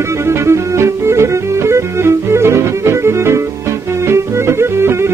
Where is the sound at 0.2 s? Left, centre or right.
Right.